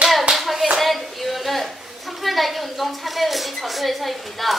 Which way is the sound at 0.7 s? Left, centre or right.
Centre.